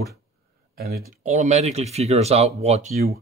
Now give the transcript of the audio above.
And it automatically figures out what you